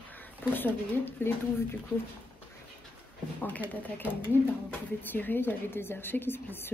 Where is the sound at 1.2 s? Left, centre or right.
Left.